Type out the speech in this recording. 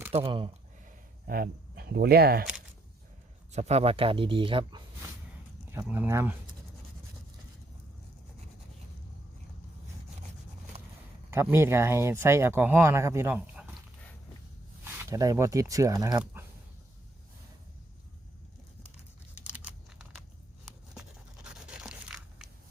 ต้อง ดูแล สภาพอากาศดีๆครับ ครับงามๆ ครับมีดก็ให้ใส่แอลกอฮอล์นะครับพี่น้อง จะได้บ่ติดเชื้อนะครับ